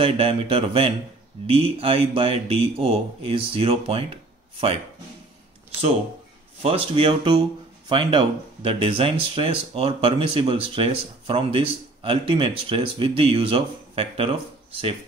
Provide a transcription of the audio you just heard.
Diameter when di by do is 0.5. So first we have to find out the design stress or permissible stress from this ultimate stress with the use of factor of safety.